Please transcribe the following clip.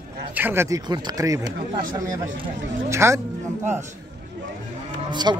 شحال غادي يكون تقريبا؟ 1800 باش. شحال؟ 18.